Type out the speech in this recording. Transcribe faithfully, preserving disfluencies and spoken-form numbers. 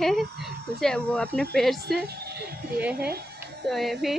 उसे वो अपने पैर से दिए हैं। तो ये भी।